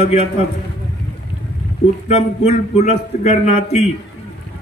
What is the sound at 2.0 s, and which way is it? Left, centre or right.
A man's voice, left.